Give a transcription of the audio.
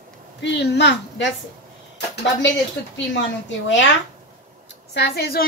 Piman. That's it. M pap mete tout piman nou te wè a. Sa se zonyon.